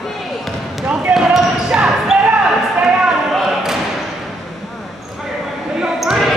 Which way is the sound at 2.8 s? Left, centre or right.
Centre.